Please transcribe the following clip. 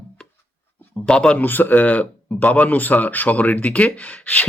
বাবানুসা শহরের দিকে।